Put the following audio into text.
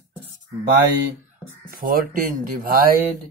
by 14 divide.